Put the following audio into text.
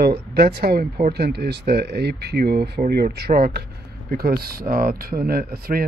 So that's how important is the APU for your truck, because three